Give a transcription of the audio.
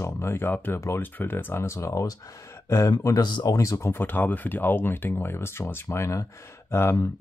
Ne? Egal, ob der Blaulichtfilter jetzt an ist oder aus. Und das ist auch nicht so komfortabel für die Augen. Ich denke mal, ihr wisst schon, was ich meine.